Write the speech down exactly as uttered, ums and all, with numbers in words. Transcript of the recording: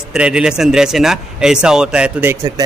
Traditional dress है ना, ऐसा होता है, तो देख सकते हैं।